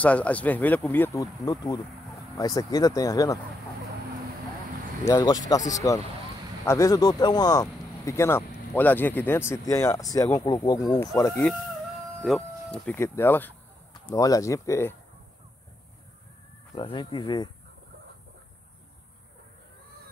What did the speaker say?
As vermelhas comia tudo, comeu tudo. Mas isso aqui ainda tem, tá vendo? E elas gostam de ficar ciscando. Às vezes eu dou até uma pequena olhadinha aqui dentro, se algum colocou algum ovo fora aqui, entendeu? No piquete delas. Dá uma olhadinha porque pra gente ver.